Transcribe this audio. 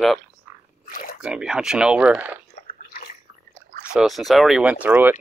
Up. I'm going to be hunching over. So since I already went through it,